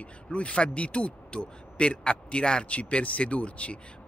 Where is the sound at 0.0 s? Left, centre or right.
Left.